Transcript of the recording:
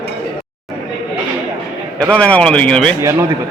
எத்தனை தேங்காய் கொண்டு வந்திருக்கீங்க தம்பி? 210.